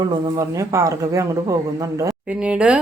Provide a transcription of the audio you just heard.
എന്നും പറഞ്ഞ് ഭാർഗവി അങ്ങോട്ട് പോകുന്നുണ്ട്. പിന്നീട്